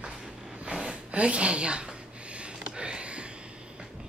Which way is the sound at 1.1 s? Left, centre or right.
Right.